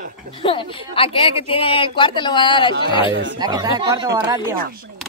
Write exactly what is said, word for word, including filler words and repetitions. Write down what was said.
Aquel que tiene el cuarto lo va a dar a Sugar. Ah, eso. La que está en el cuarto borrar, viejo.